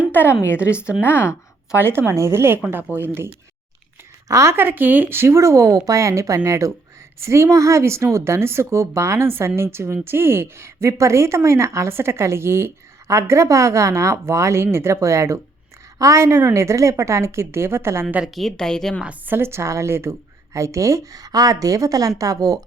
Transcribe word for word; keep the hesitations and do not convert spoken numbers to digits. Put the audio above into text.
నిరంతరం ఎదురిస్తున్నా ఫలితం అనేది లేకుండా పోయింది. ఆఖరికి శివుడు ఓ ఉపాయాన్ని పన్నాడు. శ్రీ మహావిష్ణువు ధనుస్సుకు బాణం సంధించి ఉంచి విపరీతమైన అలసట కలిగి అగ్రభాగాన వాలి నిద్రపోయాడు. ఆయనను నిద్రలేపటానికి దేవతలందరికీ ధైర్యం అస్సలు చాలలేదు. అయితే ఆ దేవతలంతా ఓ